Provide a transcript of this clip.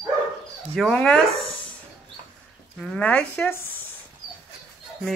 Jongens, meisjes.